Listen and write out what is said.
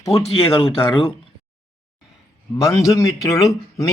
పూర్తి చేయగలుగుతారు. బంధుమిత్రులు మీ